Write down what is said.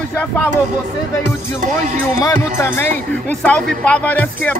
Já falou, você veio de longe, o mano também. Um salve pra várias quebradas.